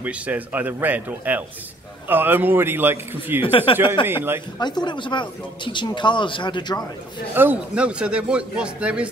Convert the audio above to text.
Which says either red or else. Oh, I'm already like confused. Do you know what I mean? Like, I thought it was about teaching cars how to drive. Oh no! So there is.